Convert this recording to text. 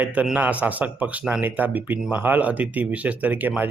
પંચાયતના શાસક પક્ષના નેતા બિપિન મહાલ, અતિથિ વિશેષ તરીકે માજી.